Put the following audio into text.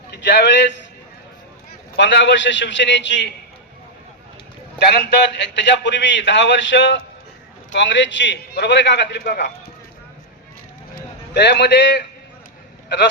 की ज्यावेळेस 15 वर्ष शिवसेनेची, त्यानंतर त्याच्यापूर्वी 10 वर्ष काँग्रेसची, बरोबर आहे काका, दिलीप काका, त्याच्यामध्ये.